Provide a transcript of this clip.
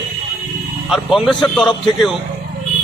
আর কংগ্রেসের তরফ থেকেও।